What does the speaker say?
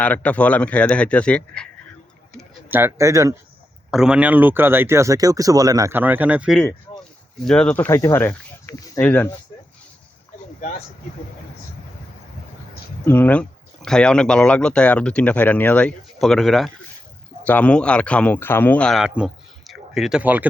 আর একটা ফল আমি খাইয়া দেখাইতেছি। আর এই যে রোমানিয়ান লোকরা যাইতে আছে, কেউ কিছু বলে না, কারণ এখানে ফ্রি, যে যত খাইতে পারে। এই যান, খাইয়া অনেক ভালো লাগলো, তাই আর দু তিনটা ফাইরা নিয়ে যাই পকেটে করে। জামু আর খামু, খামু আর আটমু, ফ্রিতে ফল।